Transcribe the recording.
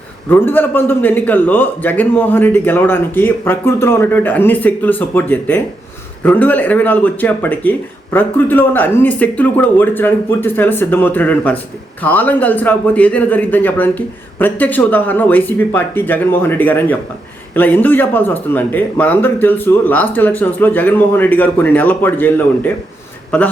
2019 ఎన్నికల్లో జగన్మోహన్ రెడ్డి గెలవడానికి ప్రకృతిలో ఉన్నటువంటి అన్ని శక్తులు సపోర్ట్ చేస్తే, 2024 వచ్చేప్పటికీ ప్రకృతిలో ఉన్న అన్ని శక్తులు కూడా ఓడించడానికి పూర్తి స్థాయిలో సిద్ధమవుతున్నటువంటి పరిస్థితి. కాలం కలిసి రాకపోతే ఏదైనా జరిగిద్దని చెప్పడానికి ప్రత్యక్ష ఉదాహరణ వైసీపీ పార్టీ జగన్మోహన్ రెడ్డి గారు అని చెప్పాలి. ఇలా ఎందుకు చెప్పాల్సి వస్తుందంటే మనందరికీ తెలుసు, లాస్ట్ ఎలక్షన్స్లో జగన్మోహన్ రెడ్డి గారు కొన్ని నెలల పాటు జైల్లో ఉంటే